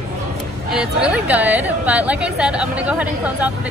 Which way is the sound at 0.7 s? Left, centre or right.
Centre.